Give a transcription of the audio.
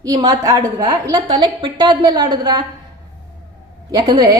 ಈ ಮಾತು ಆಡಿದ್ರ, ಇಲ್ಲ ತಲೆಗೆ ಪೆಟ್ಟಾದ್ಮೇಲೆ ಆಡಿದ್ರ? ಯಾಕಂದ್ರೆ